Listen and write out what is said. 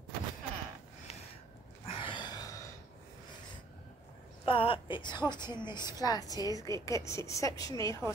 But it's hot in this flat. It gets exceptionally hot.